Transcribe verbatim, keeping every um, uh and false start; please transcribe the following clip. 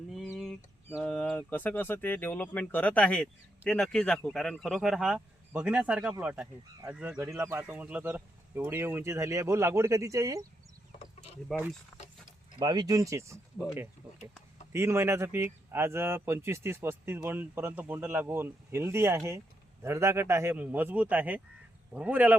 आणि अं, कसं कसं ते डेव्हलपमेंट करत आहेत ते नक्कीच दाखवू, कारण खरोखर हा बघण्यासारखा प्लॉट आहे. आज घडीला पाहतो म्हटलं तर एवढी उंची झाली आहे. भाऊ, लागवड कधीची आहे? हे बावीस. बावीस जूनचीच. ओके ओके तीन महिन्याचं पीक आज पंचवीस तीस पस्तीस बोंडपर्यंत बोंड लागून हेल्दी आहे, धडधाकट आहे, मजबूत आहे, भरपूर याला.